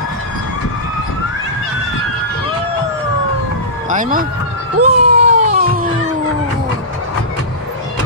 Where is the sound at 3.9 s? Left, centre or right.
Right.